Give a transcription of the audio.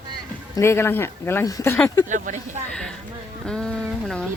นี่กำลังแหะกำลัง เราบ่ได้เห็น เออพี่น้อง